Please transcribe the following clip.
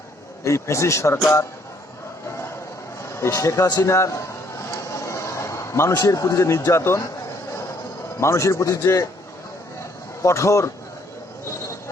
এই ফ্যাসিস্ট সরকার, এই শেখ হাসিনার মানুষের প্রতি যে নির্যাতন, মানুষের প্রতি যে কঠোর।